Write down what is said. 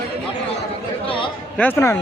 చేస్తున్నాను.